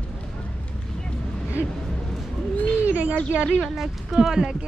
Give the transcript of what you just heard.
Miren hacia arriba la cola, qué